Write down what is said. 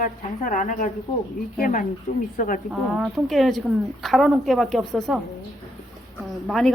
장사를 안 해가지고 이 깨만 좀 있어가지고. 아, 통깨 지금 갈아놓은 깨밖에 없어서 많이.